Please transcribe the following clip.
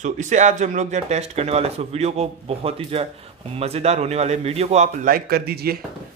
इसे आज हम लोग जो है टेस्ट करने वाले हैं। वीडियो को बहुत ही जो है मज़ेदार होने वाले हैं। वीडियो को आप लाइक कर दीजिए।